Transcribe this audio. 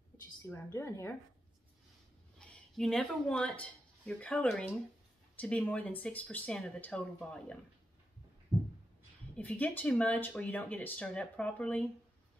But you see what I'm doing here. You never want your coloring to be more than 6% of the total volume. If you get too much or you don't get it stirred up properly,